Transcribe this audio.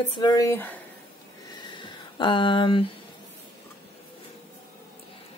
It's very